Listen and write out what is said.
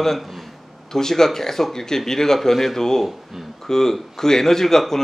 도시가 계속 이렇게 미래가 변해도 그 에너지를 갖고는.